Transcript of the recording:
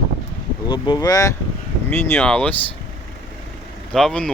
Лобове мінялось давно.